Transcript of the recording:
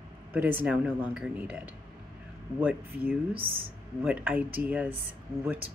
but is now no longer needed? What views, what ideas, what